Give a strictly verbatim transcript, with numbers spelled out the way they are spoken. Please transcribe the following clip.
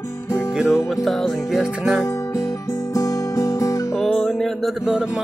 We get over a thousand guests tonight. Oh, and there's nothing but a.